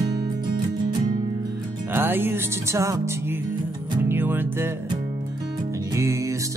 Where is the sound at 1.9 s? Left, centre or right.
Centre.